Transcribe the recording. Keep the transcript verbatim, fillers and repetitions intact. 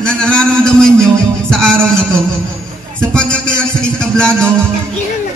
Na nararamdaman nyo sa araw na to. Sa pag-akyat sa entablado,